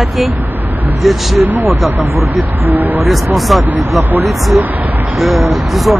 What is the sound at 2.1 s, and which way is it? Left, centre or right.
Speech, right.